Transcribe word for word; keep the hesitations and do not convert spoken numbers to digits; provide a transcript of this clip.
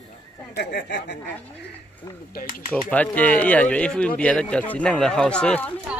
Cô phải chế ý là vậy phương bia đó cho chỉ năng là hậu sư.